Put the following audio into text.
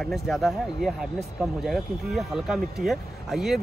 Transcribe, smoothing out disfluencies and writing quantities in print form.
Hardness ज़्यादा है, ये हार्डनेस कम हो जाएगा क्योंकि ये हल्का मिट्टी है। ये।